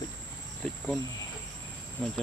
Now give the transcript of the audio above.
តិចគុណ។